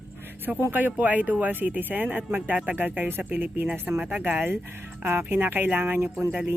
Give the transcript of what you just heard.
So kung kayo po ay dual citizen at magtatagal kayo sa Pilipinas na matagal, kinakailangan nyo pong dalhin